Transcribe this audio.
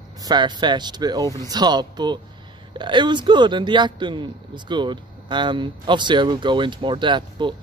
far-fetched, a bit over the top, but it was good and the acting was good. Obviously I will go into more depth, but